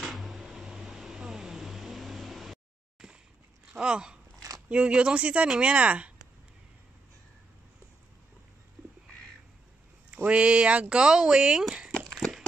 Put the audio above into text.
哦，有东西在里面啊。We are going.